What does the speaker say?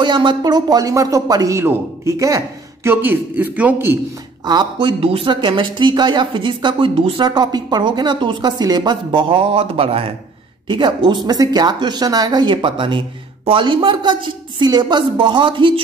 या मत पढ़ो, पॉलीमर तो पढ़ ही लो, ठीक है, क्योंकि आप कोई दूसरा केमिस्ट्री का या फिजिक्स का कोई दूसरा टॉपिक पढ़ोगे ना तो उसका सिलेबस बहुत बड़ा है, ठीक है, उसमें से क्या क्वेश्चन आएगा ये पता नहीं। पॉलीमर का सिलेबस बहुत ही